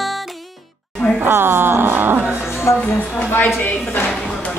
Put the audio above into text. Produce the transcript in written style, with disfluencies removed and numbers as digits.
Aww. Love you. Bye, Jake.